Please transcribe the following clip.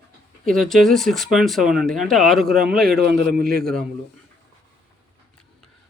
ఇది వచ్చేసి 6.7 అండి, అంటే 6 గ్రాముల 700 మిల్లీగ్రాములు.